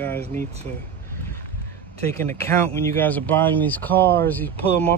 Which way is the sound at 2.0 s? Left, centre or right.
Centre.